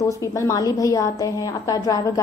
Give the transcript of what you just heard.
Those people, माली भैया आते हैं, आपका ड्राइवर।